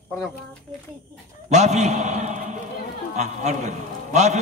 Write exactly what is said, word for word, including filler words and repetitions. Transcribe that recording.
വാഫി. ആ, അവിടെ വാഫി.